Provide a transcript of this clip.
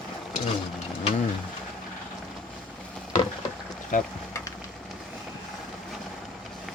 ครับ